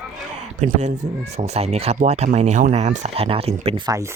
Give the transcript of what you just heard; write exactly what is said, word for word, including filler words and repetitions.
เพื่อนๆสงสัยไหมครับว่าทำไมในห้องน้ำสาธารณะถึงเป็นไฟ